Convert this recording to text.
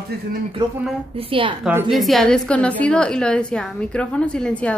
En el micrófono. Decía desconocido y lo decía micrófono silenciado.